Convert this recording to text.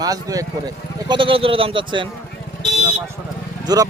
মাস দুয়েক করে। কত করে জোড়া দাম চাচ্ছেন? জোড়া।